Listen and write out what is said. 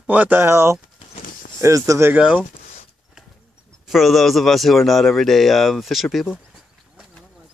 What the hell is the Big O? For those of us who are not everyday fisher people.